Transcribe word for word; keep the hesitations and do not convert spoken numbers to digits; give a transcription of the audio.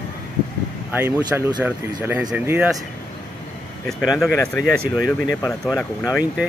Hay muchas luces artificiales encendidas, esperando que la estrella de Silvairo ilumine para toda la Comuna veinte.